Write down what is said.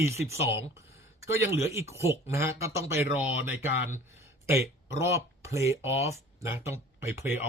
42 ก็ยังเหลืออีก 6 นะฮะ ก็ต้องไปรอในการเตะรอบเพลย์ออฟนะ ต้องไปเพลย์อ